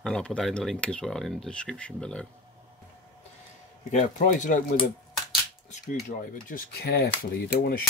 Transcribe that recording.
And I'll put that in the link as well in the description below. Okay, I've prised it open with a screwdriver, just carefully. You don't want to